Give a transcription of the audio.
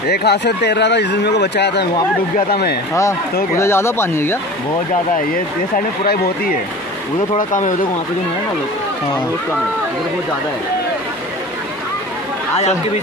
एक हाथ से तैर रहा था जिस दिन मेरे को बचाया था, वहाँ पे डूब गया था मैं। हाँ, तो उधर ज़्यादा पानी है क्या? बहुत ज़्यादा है। ये साइड में पूरा ही बहुत ही है, उधर थोड़ा कम है, उधर वहाँ पे जो है ना लोग, हाँ। बहुत कम है, उधर बहुत ज़्यादा है। आज आपके बीच।